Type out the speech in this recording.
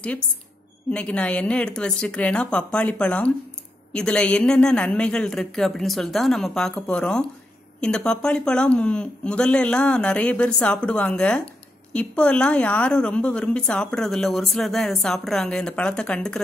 Tips. இன்னைக்கு நான் என்ன எடுத்து வச்சிருக்கிறேன்னா பப்பாளி பழம். இதில் என்னென்ன நன்மைகள் இருக்குது அப்படின்னு சொல்லி தான் நம்ம பார்க்க போகிறோம். இந்த பப்பாளி பழம் முதல்ல எல்லாம் நிறைய பேர் சாப்பிடுவாங்க. இப்போ எல்லாம் யாரும் ரொம்ப விரும்பி சாப்பிட்றதில்ல. ஒரு சிலர் தான் இதை சாப்பிட்றாங்க. இந்த பழத்தை கண்டுக்கிற.